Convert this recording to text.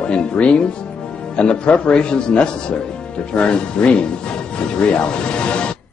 In dreams and the preparations necessary to turn dreams into reality.